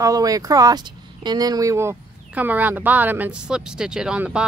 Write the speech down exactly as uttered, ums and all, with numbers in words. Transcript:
All the way across, and then we will come around the bottom and slip stitch it on the bottom.